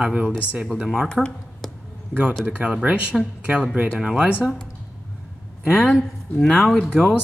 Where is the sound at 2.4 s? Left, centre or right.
Centre.